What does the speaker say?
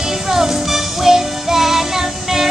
Rose with an American.